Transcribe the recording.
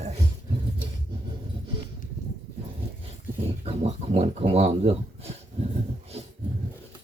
ખમા ખમા ખમા, આમ જો.